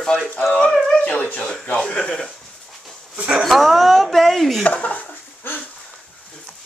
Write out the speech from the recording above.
Fight, kill each other. Go. Oh, baby.